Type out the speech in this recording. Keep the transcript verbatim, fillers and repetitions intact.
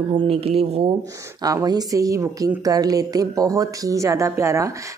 घूमने के लिए, वो वहीं से ही बुकिंग कर लेते हैं। बहुत ही ज़्यादा प्यारा।